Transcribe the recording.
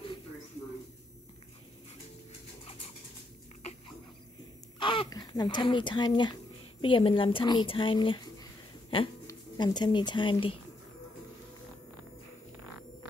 Làm tummy time nha. Bây giờ mình làm tummy time nha. Hả? Làm tummy time đi.